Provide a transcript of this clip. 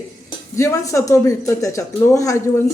जीवनसत्व भेटतं त्याच्यात. लोह हा जीवन.